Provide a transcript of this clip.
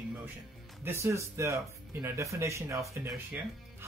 Motion. This is the definition of inertia.